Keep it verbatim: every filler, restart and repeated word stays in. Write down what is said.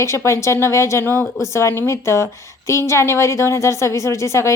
एकशे पंच्याण्णव्या जन्म उत्सवानिमित्त तीन जानेवारी दोन हजार सव्वीस रोजी सकाळी.